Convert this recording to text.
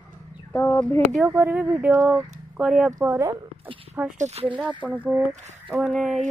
ତ ଭିଡ଼ିଓ କରିବି। ଭିଡ଼ିଓ କରିବା ପରେ 1 ଏପ୍ରିଲରେ ଆପଣଙ୍କୁ ମାନେ।